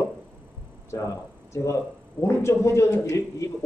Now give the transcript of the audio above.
자, 제가 오른쪽 회전,